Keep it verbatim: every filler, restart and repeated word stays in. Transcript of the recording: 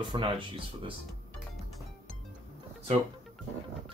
But for now, I just use for this. So.